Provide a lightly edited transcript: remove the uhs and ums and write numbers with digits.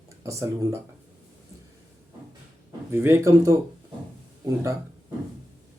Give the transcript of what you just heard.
అసలు ఉండ. వివేకంతో ఉంటా.